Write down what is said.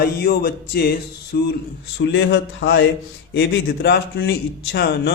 ભાઈઓ વચ્ચે સુલેહ થાય એવી ધૃતરાષ્ટ્રની ઈચ્છા ન.